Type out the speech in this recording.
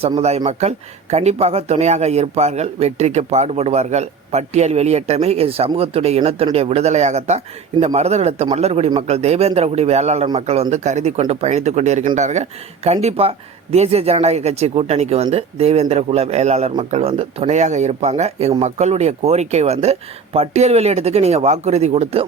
சமுதாய மக்கள் கண்டிப்பாக துணையாக இருப்பார்கள், வெற்றிக்கு பாடுபடுவார்கள். பட்டியல் வெளியேற்றமே என் சமூகத்துடைய இனத்தினுடைய விடுதலையாகத்தான் இந்த மருதநிலத்து மல்லர்குடி மக்கள், தேவேந்திரகுடி வேளாளர் மக்கள் வந்து கருதி கொண்டு பயணித்துக் கொண்டிருக்கின்றார்கள். கண்டிப்பாக தேசிய ஜனநாயக கட்சி கூட்டணிக்கு வந்து தேவேந்திர குல வேளாளர் மக்கள் வந்து துணையாக இருப்பாங்க. எங்கள் மக்களுடைய கோரிக்கை வந்து பட்டியல் வெளியேற்றத்துக்கு நீங்கள் வாக்குறுதி கொடுத்து